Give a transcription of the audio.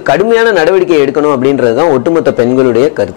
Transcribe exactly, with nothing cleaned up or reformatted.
கடுமையான நடவடிக்கை எடுக்கணும் அப்படின்றது தான் ஒட்டுமொத்த பெண்களுடைய கருத்து.